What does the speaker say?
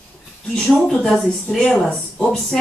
Que junto das estrelas observa.